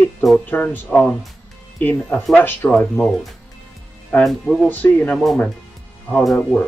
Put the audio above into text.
Liitto turns on in a flash drive mode, and we will see in a moment how that works.